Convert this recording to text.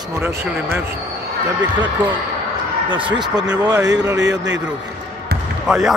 Smo rešili meč. Ja bih rekao da su ispod nivoa igrali jedni i drugi. Pa ja.